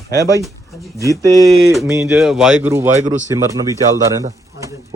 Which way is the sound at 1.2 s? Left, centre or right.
Centre.